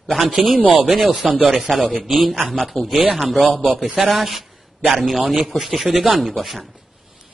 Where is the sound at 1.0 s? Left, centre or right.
Right.